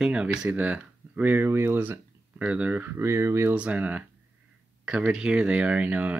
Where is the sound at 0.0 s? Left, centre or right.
Centre.